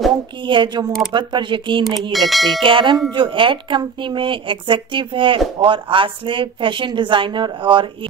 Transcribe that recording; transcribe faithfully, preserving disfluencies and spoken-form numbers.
की है जो मोहब्बत पर यकीन नहीं रखते। कैरम जो एड कंपनी में एग्जीक्यूटिव है और आसले फैशन डिजाइनर और।